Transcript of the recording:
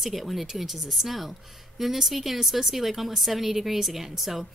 To get 1 to 2 inches of snow. And then this weekend is supposed to be like almost 70 degrees again. So.